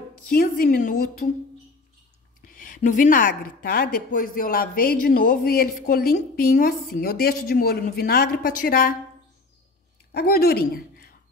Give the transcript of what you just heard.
15 minutos no vinagre, tá? Depois eu lavei de novo e ele ficou limpinho assim. Eu deixo de molho no vinagre pra tirar a gordurinha.